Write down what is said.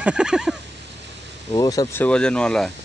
वो सबसे वजन वाला है।